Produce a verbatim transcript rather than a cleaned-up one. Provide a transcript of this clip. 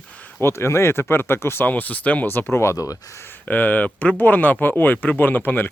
От Енеї тепер таку саму систему запровадили. Е, приборна, па- ой, приборна панель.